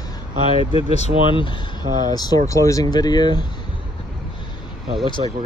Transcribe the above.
I did this one store closing video. Looks like we're